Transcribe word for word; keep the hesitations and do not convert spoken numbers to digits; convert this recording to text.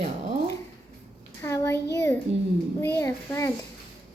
How are you? 음. We are friends.